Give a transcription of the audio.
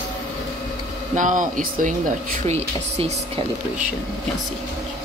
Now it's doing the 3-axis calibration, you can see.